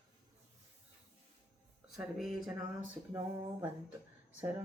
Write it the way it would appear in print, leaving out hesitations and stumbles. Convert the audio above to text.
Survey జనా సుఖినో భవంతు. సర్వం.